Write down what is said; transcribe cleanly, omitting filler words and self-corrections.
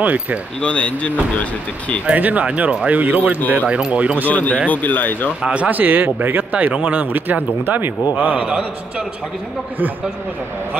이렇게. 이거는 엔진룸 여실 때 키. 아, 엔진룸 안 열어. 아, 이거 잃어버린데. 나 이런 거 싫은데. 이모빌라이저. 아, 사실 뭐 매겼다 이런 거는 우리끼리 한 농담이고. 아니, 나는 진짜로 자기 생각해서 갖다 준 거잖아.